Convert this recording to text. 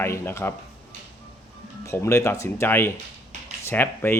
นะครับ ผมเลยตัดสินใจ แชทไป